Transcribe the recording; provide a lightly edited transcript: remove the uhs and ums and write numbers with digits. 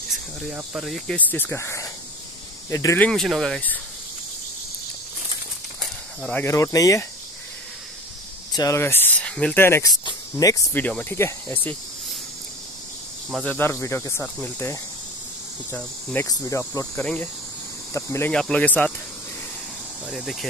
और यहाँ पर ये किस चीज़ का, ये ड्रिलिंग मशीन होगा गाइस। और आगे रोड नहीं है। चलो गाइस मिलते हैं नेक्स्ट वीडियो में, ठीक है। ऐसी मज़ेदार वीडियो के साथ मिलते हैं। जब next video upload करेंगे तब मिलेंगे आप लोगों के साथ। और ये देखिए।